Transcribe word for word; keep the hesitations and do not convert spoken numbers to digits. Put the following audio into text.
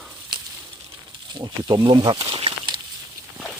โอ้ขี้ตมลมครับ